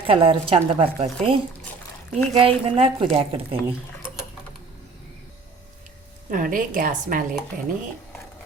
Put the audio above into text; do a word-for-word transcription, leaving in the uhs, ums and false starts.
Colour ಚಂದ ಬರ್ತೈತಿ. ಈಗ ಇದನ್ನು ಕುದಿಯಾಕಿಡ್ತೀನಿ ನೋಡಿ, ಗ್ಯಾಸ್ ಮೇಲೆ ಇಟ್ಟೇನಿ.